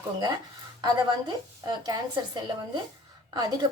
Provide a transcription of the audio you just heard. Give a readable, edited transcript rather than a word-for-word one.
இருக்குங்க. அதை வந்து கேன்சர் செல்லை வந்து அதிக.